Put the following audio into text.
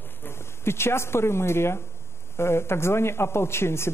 Під час перемир'я так звані ополченці.